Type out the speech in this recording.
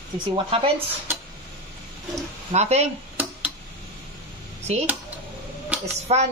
You see what happens? Nothing. See? This fan.